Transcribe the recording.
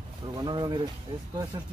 Pero bueno, amigos, miren, esto es el